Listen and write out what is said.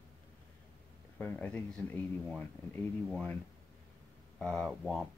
I think he's an 81. An 81 Womp.